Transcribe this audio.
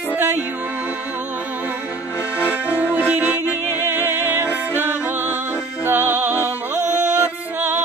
Стою у деревенского колодца.